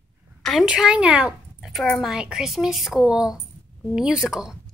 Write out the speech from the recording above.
I'm trying out for my Christmas school musical.